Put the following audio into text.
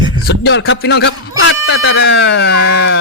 สุดยอดครับพี่น้องครับปัตตาตาดา